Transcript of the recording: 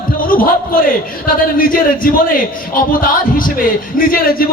অনুভব করে তাদের নিজের জীবনে অবতার হিসেবে নিজের জীবন।